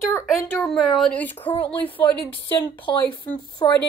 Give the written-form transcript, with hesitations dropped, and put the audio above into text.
Enderman is currently fighting Senpai from Friday.